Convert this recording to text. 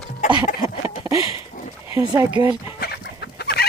Is that good?